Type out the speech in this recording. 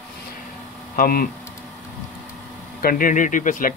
हम कंटिन्यूटी पे सिलेक्ट।